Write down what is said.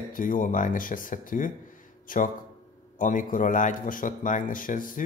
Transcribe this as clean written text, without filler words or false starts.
Jól mágnesezhető, csak amikor a lágyvasat mágnesezzük,